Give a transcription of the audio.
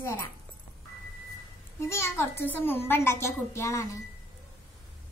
തരാം. ഇത് ഞാൻ കുറച്ച് ദിവസം മുമ്പ് ഉണ്ടാക്കിയ കുട്ടികളാണ്.